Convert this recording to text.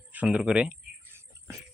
সুন্দর করে।